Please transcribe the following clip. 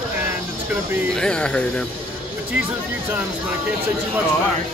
And it's going to be. Yeah, I heard of them. I teased it a few times, but I can't say too much about it.